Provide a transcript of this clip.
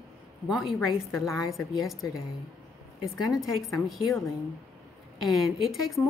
won't erase the lies of yesterday. It's going to take some healing, and it takes more.